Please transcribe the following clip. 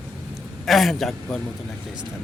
ডাকবার মতন একটা স্থান।